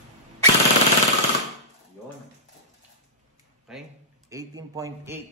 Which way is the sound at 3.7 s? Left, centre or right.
Centre.